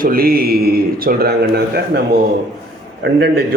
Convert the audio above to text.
சொல்கிறாங்கன்னாக்கா நம்ம 12.